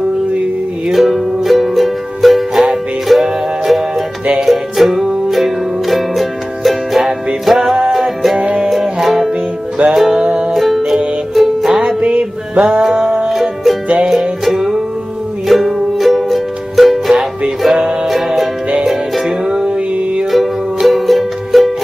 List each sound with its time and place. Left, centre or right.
0.9 s music: centre
10.2 s music: right
10.5 s music: centre
12.0 s music: right
13.3 s music: centre
13.9 s music: centre
18.0 s music: centre
19.4 s music: centre
20.2 s music: centre